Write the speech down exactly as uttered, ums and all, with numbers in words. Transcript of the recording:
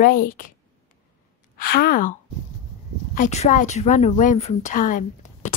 Break. How? I try to run away from time, but